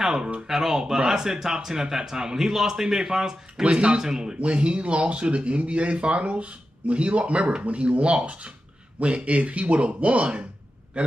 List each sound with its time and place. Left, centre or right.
0.0 s a sound: right
0.5 s speech: centre
3.6 s speech: right
4.0 s speech: right
4.4 s speech: right